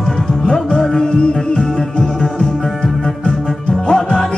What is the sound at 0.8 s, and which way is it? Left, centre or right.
Music, centre.